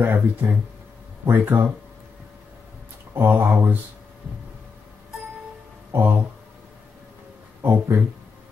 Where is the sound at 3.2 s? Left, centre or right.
Right.